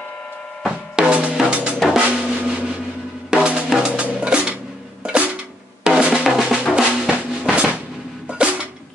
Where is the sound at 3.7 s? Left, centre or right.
Centre.